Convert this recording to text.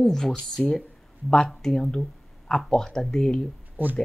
Você batendo a porta dele ou dela.